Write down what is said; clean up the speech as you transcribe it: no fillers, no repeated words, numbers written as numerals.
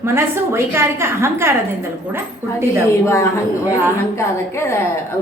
ಮನಸ್ಸು, ವೈಕಾರಿಕ ಅಹಂಕಾರದಿಂದಲೂ ಕೂಡ ಹುಟ್ಟಿದವು. ಅಹಂಕಾರಕ್ಕೆ.